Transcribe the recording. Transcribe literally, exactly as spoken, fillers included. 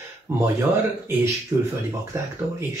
Magyar és külföldi baktáktól is.